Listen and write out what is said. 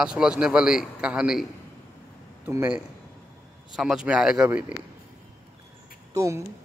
सुलझने वाली कहानी तुम्हें समझ में आएगा भी नहीं। तुम।